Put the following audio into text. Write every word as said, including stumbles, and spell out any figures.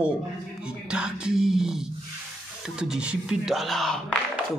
এটা কি? এটা তো জেসিবির ডালা।